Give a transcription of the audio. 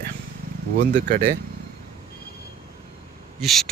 ಒಂದು ಕಡೆ ಇಷ್ಟು.